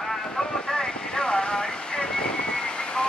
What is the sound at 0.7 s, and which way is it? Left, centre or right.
Vehicle, left.